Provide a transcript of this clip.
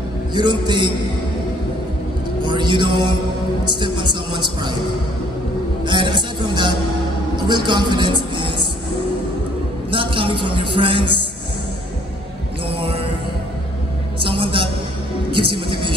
You don't take or you don't step on someone's pride. And aside from that, a real confidence is not coming from your friends nor someone that gives you motivation.